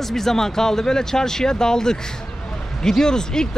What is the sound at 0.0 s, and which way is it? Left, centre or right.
Speech, centre.